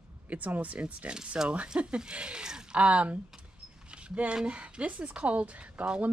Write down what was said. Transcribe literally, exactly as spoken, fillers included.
It's almost instant. So um, then this is called Golem.